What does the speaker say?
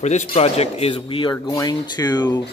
For this project is we are going to